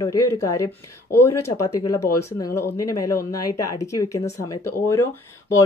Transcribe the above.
ഒരേ ഒരു കാര്യം, ഓരോ ചപ്പാത്തിക്കുള്ള ബോൾസ് നിങ്ങൾ ഒന്നിന് മേലെ ഒന്നായിട്ട് അടുക്കി വെക്കുന്ന സമയത്ത് ഓരോ ബോൾ.